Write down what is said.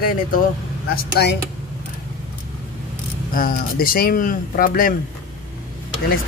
Nito last time, the same problem. Tinest.